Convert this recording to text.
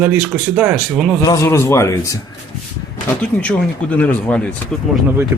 На ліжко сідаєш, і воно зразу розвалюється. А тут нічого нікуди не розвалюється. Тут можна вийти.